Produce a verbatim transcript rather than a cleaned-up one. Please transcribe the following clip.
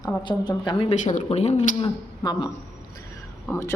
আমার চমচমকে আমি বেশি আদর করি, হ্যাঁ মাম্মা আমার।